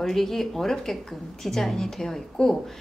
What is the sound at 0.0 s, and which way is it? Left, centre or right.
A woman's voice, centre.